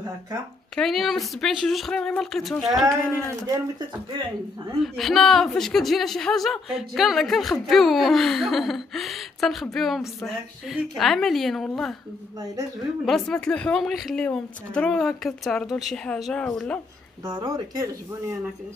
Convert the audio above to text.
هكا. كاينين المتتبعين شي جوج اخرين غير ما لقيتهمش. كاينين عندي المتتبعين عندي. حنا فاش كتجينا شي حاجة كنخبيوهم تنخبيوهم بصح عمليا والله. والله الا زويون. بلاصة ما تلوحوهم غير خليوهم، تقدروا هكا تعرضوا لشي حاجة ولا. ضروري كيعجبوني أنا.